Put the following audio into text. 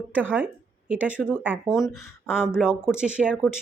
করতে হয়। এটা শুধু এখন ব্লগ করছি, শেয়ার করছি।